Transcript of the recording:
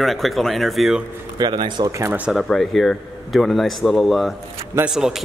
Doing a quick little interview. We got a nice little camera set up right here. Doing a nice little.